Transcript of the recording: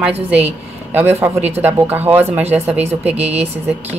Mais usei é o meu favorito da Boca Rosa, mas dessa vez eu peguei esses aqui.